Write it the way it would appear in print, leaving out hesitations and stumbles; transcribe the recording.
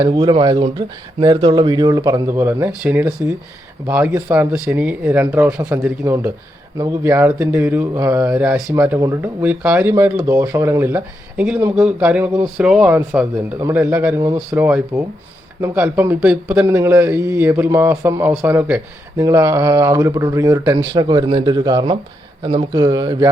അനുകൂലമായതുകൊണ്ട് നേരത്തെയുള്ള വീഡിയോകളിൽ പറഞ്ഞതുപോലെ തന്നെ ശനിയുടെ സ്ഥിതി ഭാഗ്യസ്ഥാനത്ത് ശനി 2.5 വർഷം സഞ്ചരിക്കുന്നതുകൊണ്ട് നമുക്ക് വ്യാഴത്തിന്റെ ഒരു രാശിമാറ്റം കൊണ്ടിട്ട് ഒരു കാര്യമായിട്ടുള്ള ദോഷഫലങ്ങളില്ല. എങ്കിലും നമുക്ക് കാര്യങ്ങളൊക്കെ ഒന്ന് സ്ലോ ആകാൻ സാധ്യതയുണ്ട്. നമ്മുടെ എല്ലാ കാര്യങ്ങളൊന്നും സ്ലോ ആയി പോകും. നമുക്ക് അല്പം ഇപ്പോൾ തന്നെ നിങ്ങൾ ഈ ഏപ്രിൽ മാസം അവസാനമൊക്കെ നിങ്ങൾ ആകുലപ്പെട്ടുകൊണ്ടിരിക്കുന്ന ഒരു ടെൻഷനൊക്കെ വരുന്നതിന്റെ ഒരു കാരണം നമുക്ക്.